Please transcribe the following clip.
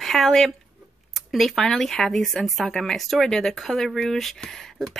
Palette. They finally have these in stock at my store. They're the Color Rouge.